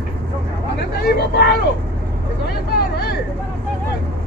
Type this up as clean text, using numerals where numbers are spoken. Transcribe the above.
Andate ahí, vos, pájaro. Que se vaya el pájaro, eh.